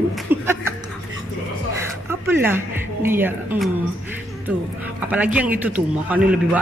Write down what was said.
Apalah dia. Tuh, apalagi yang itu tuh makannya lebih banyak.